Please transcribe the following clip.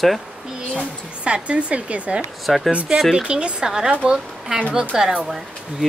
ये satin silk है sir. Satin silk. आप देखेंगे सारा work hand work करा हुआ है।